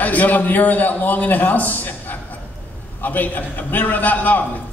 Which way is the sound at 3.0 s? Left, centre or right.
Left.